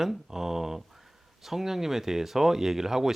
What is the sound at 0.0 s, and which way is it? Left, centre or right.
Speech, centre.